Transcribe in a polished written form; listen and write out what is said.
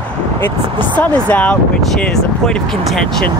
The sun is out, which is a point of contention.